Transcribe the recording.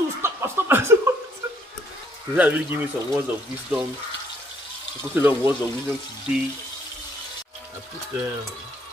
Stop, stop. He really gave me some words of wisdom. I got a lot of words of wisdom today. I put.